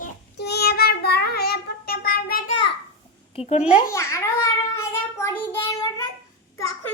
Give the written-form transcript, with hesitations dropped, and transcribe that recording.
তুমি এবার বড় হয়ে পড়তে পারবে তো? কি করলে? যদি আরো বড় হয়ে পড়িদের মতন তখন।